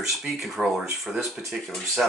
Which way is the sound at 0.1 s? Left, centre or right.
Centre.